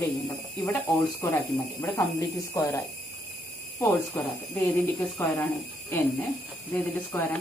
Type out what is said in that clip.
ചെയ്യേണ്ടത്. ഇവിടെ all square ആക്കി മാറ്റി. ഇവിടെ കംപ്ലീറ്റ് സ്ക്വയർ ആയി. ഇപ്പോൾ ഓൾ സ്ക്വയർ ആക്കി. ഇത് ഏതിന്റെയൊക്കെ സ്ക്വയർ ആണ്? എൻ. ഇത് ഏതിന്റെ സ്ക്വയർ ആണ്?